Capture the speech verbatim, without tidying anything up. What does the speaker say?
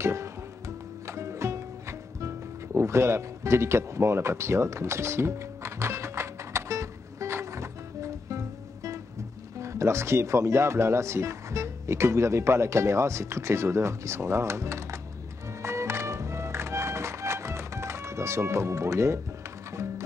Ouvrir la, délicatement la papillote, comme ceci. Alors ce qui est formidable, hein, là, c'est, et que vous n'avez pas la caméra, c'est toutes les odeurs qui sont là. Hein. Attention de ne pas vous brûler.